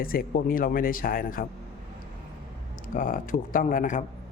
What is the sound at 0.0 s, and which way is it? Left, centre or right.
A man's voice, left.